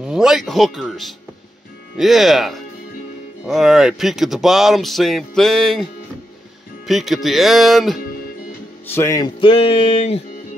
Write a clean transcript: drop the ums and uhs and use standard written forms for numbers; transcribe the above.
Right hookers. Yeah. All right, peek at the bottom, same thing. Peek at the end, same thing.